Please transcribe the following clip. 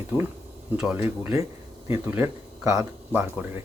তেঁতুল জলে গুলে তেঁতুলের কাদ বার করে রেখে।